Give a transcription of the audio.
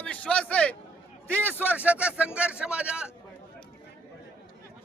विश्वास आहे, 30 वर्षाचा संघर्ष माझ्या.